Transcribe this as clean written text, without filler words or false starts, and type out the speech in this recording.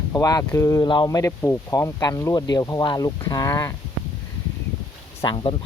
เพราะว่าคือเราไม่ได้ปลูกพร้อมกันรวดเดียวเพราะว่าลูกค้า สั่งต้น